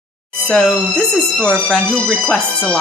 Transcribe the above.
So this is for a friend who requests a lot.